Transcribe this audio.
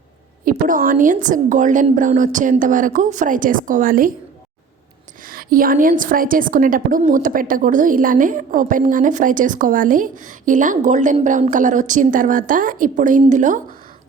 ఇప్పుడు onions golden brown వచ్చేంత వరకు ఫ్రై చేసుకోవాలి. ఈ ఆనియన్స్ ఫ్రై చేసుకునేటప్పుడు మూత పెట్టకూడదు, ఇలానే ఓపెన్గానే ఫ్రై చేసుకోవాలి. ఇలా golden brown colour వచ్చిన తర్వాత ఇప్పుడు ఇందులో